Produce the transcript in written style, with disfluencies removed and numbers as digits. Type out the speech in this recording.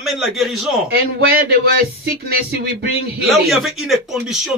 Amène la guérison. And where there was sickness, he will bring healing. Là où il y avait une condition.